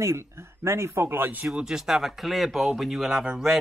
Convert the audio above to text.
Many fog lights, you will just have a clear bulb and you will have a red